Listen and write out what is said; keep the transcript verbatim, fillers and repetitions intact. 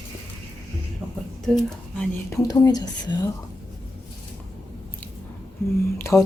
이런 것도 많이 통통해졌어요. 음, 더.